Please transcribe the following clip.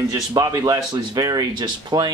Just Bobby Lashley's very just plain.